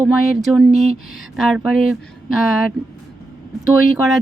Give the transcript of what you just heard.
সময়ের জন্যে, তারপরে তৈরি করার।